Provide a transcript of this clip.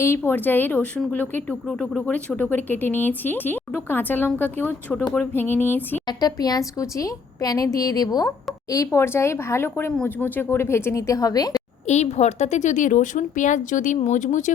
এই পর্যায়ে রসুনগুলোকে টুকরো টুকরো করে ছোট করে কেটে নিয়েছি। ছোটো কাঁচা লঙ্কাকেও ছোট করে ভেঙে নিয়েছি। একটা পেঁয়াজ কুচি প্যানে দিয়ে দেব। এই পর্যায়ে ভালো করে মুচমুচে করে ভেজে নিতে হবে। এই ভর্তাতে যদি রসুন পেঁয়াজ যদি মুচমুচে